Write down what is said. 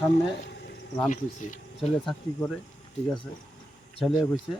সামনে নাম কইছে, ছেলে চাকরি করে, ঠিক আছে, ছেলে কইছে।